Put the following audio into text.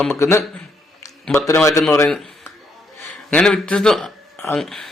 നമുക്കിന്ന് പത്തരമാറ്റെന്ന് പറയുന്നത്. അങ്ങനെ വ്യത്യസ്ത.